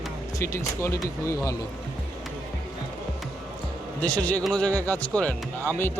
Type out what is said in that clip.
Fittings quality খুবই ভালো। দেশের যে কোনো জায়গায় কাজ করেন? আমি তো।